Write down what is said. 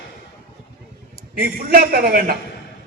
நீ ஃபுல்லா தர வேண்டாம்.